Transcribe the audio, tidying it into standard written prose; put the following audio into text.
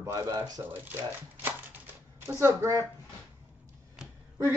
Buybacks, I like that. What's up, Grant? We've